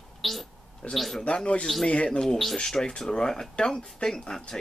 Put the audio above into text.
There's the next one. That noise is me hitting the wall, so strafe to the right. I don't think that takes.